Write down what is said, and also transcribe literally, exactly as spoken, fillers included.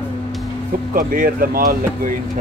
सुक्का बेर दा माल लगे।